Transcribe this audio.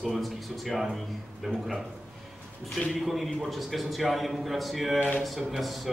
Slovenských sociálních demokratů. Ústřední výkonný výbor České sociální demokracie se dnes